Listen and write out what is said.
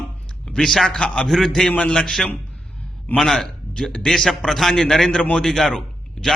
విశాఖ అభివృద్ధి మన లక్ష్యం. మన దేశ ప్రధాని నరేంద్ర మోదీ గారు.